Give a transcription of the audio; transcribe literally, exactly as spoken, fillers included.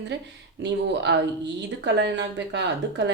ಅಂದರೆ ನೀವು ಇದಕ್ಕೆ ಅಲೈನ್ ಆಗಬೇಕಾ, ಅದಕ್ಕೆ.